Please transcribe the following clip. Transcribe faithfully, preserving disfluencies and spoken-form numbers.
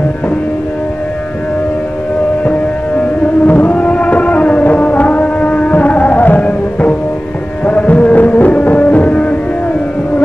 (no speech)